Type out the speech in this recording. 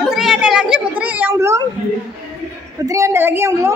Putri ada lagi, Putri yang belum? Putri ada lagi yang belum?